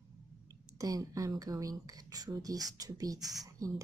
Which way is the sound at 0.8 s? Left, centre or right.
Centre.